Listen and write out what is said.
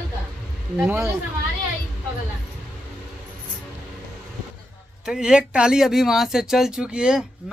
तो एक टाली अभी वहाँ से चल चुकी है।